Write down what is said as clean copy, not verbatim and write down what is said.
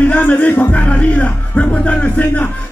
Me dejo acá la vida, me encuentro en la escena.